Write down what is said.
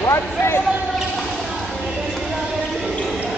One set.